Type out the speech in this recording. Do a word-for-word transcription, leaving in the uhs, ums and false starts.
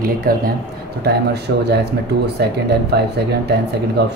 Click करते हैं तो टाइमर शो हो जाएगा। इसमें two second and five second ten second का ऑप्शन।